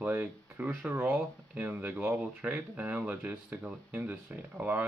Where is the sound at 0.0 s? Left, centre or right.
Centre.